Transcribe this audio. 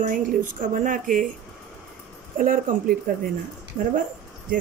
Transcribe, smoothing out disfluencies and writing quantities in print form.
Drawing उसका बना के कलर कंप्लीट कर देना, बराबर।